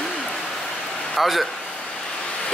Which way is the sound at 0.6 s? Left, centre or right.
Centre.